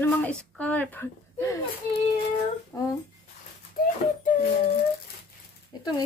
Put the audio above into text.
Mga scarf. Oh. Ayan. Itong